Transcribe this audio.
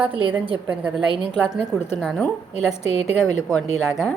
Cloth లేదని చెప్పాను కదా, లైనింగ్ క్లాత్నే కుడుతున్నాను. ఇలా స్ట్రేట్గా వెళ్ళిపోండి ఇలాగా.